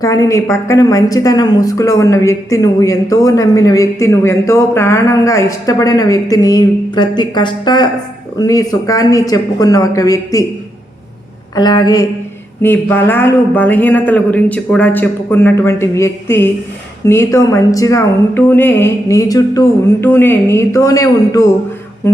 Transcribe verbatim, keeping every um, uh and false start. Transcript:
కానీ నీ పక్కన మంచితనం ముసుగులో ఉన్న వ్యక్తి, నువ్వు ఎంతో నమ్మిన వ్యక్తి, నువ్వు ఎంతో ప్రాణంగా ఇష్టపడిన వ్యక్తి, నీ ప్రతి కష్టాన్ని సుఖాన్ని చెప్పుకున్న ఒక వ్యక్తి, అలాగే నీ బలాలు బలహీనతల గురించి కూడా చెప్పుకున్నటువంటి వ్యక్తి నీతో మంచిగా ఉంటూనే, నీ చుట్టూ ఉంటూనే, నీతోనే ఉంటూ.